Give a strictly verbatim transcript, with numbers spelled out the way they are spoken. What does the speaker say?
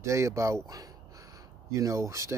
Day about, you know, staying.